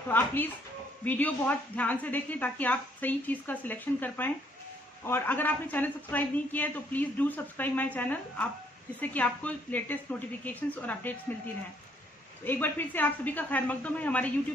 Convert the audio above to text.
तो आप please video बहुत ध्यान से देखें ताकि आप सही चीज़ का सिलेक्शन कर पाएँ। और अगर आपने चैनल सब्सक्राइब नहीं किया है तो please do subscribe my channel, आप जिससे कि आपको लेटेस्ट नोटिफिकेशंस और अपडेट्स मिलती रहें। तो एक बार फिर से आप सभी का खैर मकदम है हमारे यूट्यूब।